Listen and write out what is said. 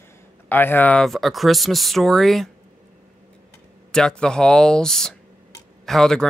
I have A Christmas Story, Deck the Halls, How the